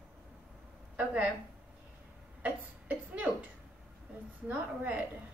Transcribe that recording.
Okay, it's nude. It's not red.